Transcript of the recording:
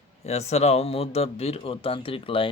এছাড়াও মুদাব্বির ও তান্ত্রিক লাইন।